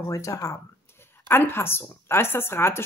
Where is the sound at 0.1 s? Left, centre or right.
Left.